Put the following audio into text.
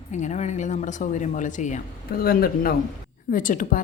എങ്ങനെ വേണമെങ്കിലും നമ്മുടെ സൗകര്യം പോലെ ചെയ്യാം. അപ്പോൾ ഇത് വെന്തിട്ടുണ്ടാവും. വെച്ചിട്ട്.